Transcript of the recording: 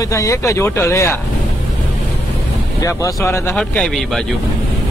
ત્યાં એક જ હોટલ હે આ. ત્યાં બસ વાળા તો હટકાવી એ બાજુ.